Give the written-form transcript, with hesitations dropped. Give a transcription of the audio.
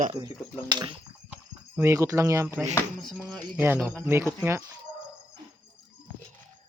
Ikot lang yan. Umikot lang yan, pre. Sa mga Yan oh, umikot nga.